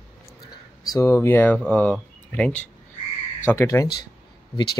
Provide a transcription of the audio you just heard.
So we have a wrench, socket wrench, which